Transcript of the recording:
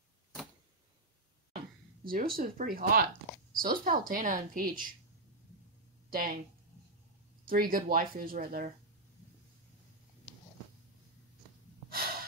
Zero Suit is pretty hot. So is Palutena and Peach. Dang. Three good waifus right there.